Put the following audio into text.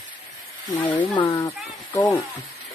หมูหมักกุ้ง